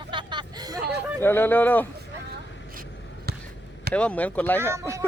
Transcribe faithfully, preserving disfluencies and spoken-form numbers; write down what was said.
เร็วเร็วเร็วเร็วใครว่าเหมือนกดไลค์ครับ